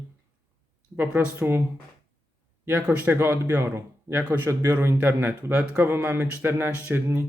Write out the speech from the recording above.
Po prostu jakość tego odbioru, jakość odbioru internetu. Dodatkowo mamy 14 dni.